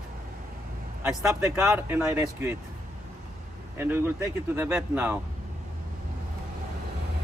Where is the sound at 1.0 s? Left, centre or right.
Centre.